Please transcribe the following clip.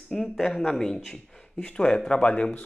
internamente, isto é, trabalhamos